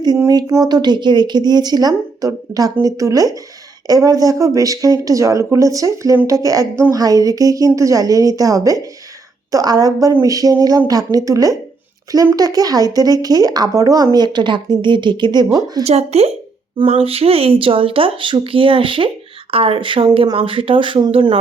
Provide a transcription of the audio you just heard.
3 minute মতো ঢেকে রেখে দিয়েছিলাম। তো ঢাকনি তুলে এবার দেখো বেশ খানিকটা জল গুলেছে। ফ্লেমটাকে একদম হাই রেখেই কিন্তু জ্বালিয়ে নিতে হবে। তো আর একবার মিশিয়ে নিলাম ঢাকনি তুলে। ফ্লেমটাকে হাইতে রেখেই আবারও আমি একটা ঢাকনি দিয়ে ঢেকে দেব, যাতে মাংসের এই জলটা শুকিয়ে আসে আর সঙ্গে মাংসটাও সুন্দর।